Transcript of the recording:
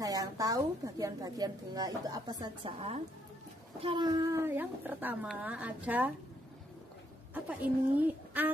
Yang tahu bagian-bagian bunga itu apa saja? Tara, yang pertama ada apa ini?